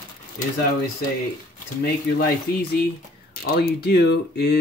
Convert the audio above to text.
As I always say, to make your life easy, all you do